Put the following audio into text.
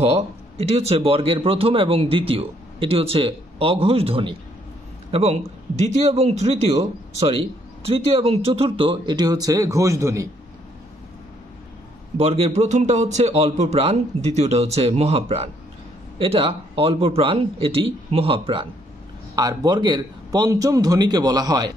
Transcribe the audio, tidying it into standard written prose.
খ, এটি হচ্ছে বর্গের প্রথম এবং দ্বিতীয়, এটি হচ্ছে অঘোষ ধ্বনি, এবং দ্বিতীয় এবং তৃতীয়, সরি তৃতীয় এবং চতুর্থ, এটি হচ্ছে ঘোষ ধ্বনি। বর্গের প্রথমটা হচ্ছে অল্প প্রাণ, দ্বিতীয়টা হচ্ছে মহাপ্রাণ। এটা অল্প প্রাণ, এটি মহাপ্রাণ। আর বর্গের পঞ্চম ধ্বনিকে বলা হয়।